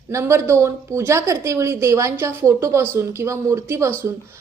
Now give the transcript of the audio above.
Number 2, पूजा करतेवेळी देवांच्या फोटोपासून किंवा मूर्तीपासून.